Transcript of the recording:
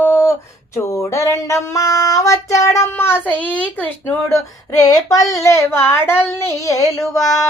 చూడరండమ్మా వచ్చాడమ్మా శ్రీకృష్ణుడు, రేపల్లె వాడల్ని ఏలువాడు.